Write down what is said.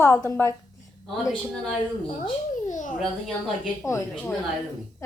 Aldım bak. Ama peşimden ayrılmıyor hiç. Murat'ın yanına gitmiyor. Peşimden Oyna, oyna. ayrılmıyor.